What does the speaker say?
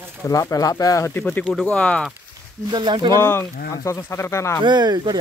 ᱪᱟᱞᱟᱜ ᱯᱮ, ᱞᱟᱜ ᱯᱮ, ᱦᱟᱹᱛᱤ ᱯᱷᱟᱹᱛᱤ ᱠᱚ ᱩᱰᱩᱠᱚᱜᱼᱟ᱾ ᱤᱧ ᱫᱚ ᱞᱮᱱ ᱠᱩᱢᱟᱹᱝ, ᱟᱢ ᱥᱚᱵ ᱥᱚᱢᱚᱭ ᱥᱟᱛ ᱨᱮ ᱛᱟᱦᱮᱱᱟᱢ᱾ ᱮᱭ, ᱠᱚᱨᱮ᱾